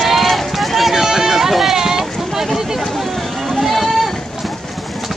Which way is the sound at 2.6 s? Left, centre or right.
Centre.